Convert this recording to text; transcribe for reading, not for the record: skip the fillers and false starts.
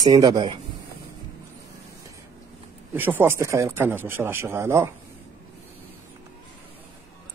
دابا نشوفوا أصدقائي القناة واش راه شغالة.